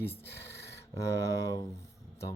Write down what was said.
Там.